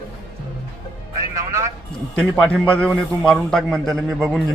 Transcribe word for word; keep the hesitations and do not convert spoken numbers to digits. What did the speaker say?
आणि नवनाथ? त्यांनी पाठिंबा देऊन तू मारून टाक म्हणते, मी बघून घेईन.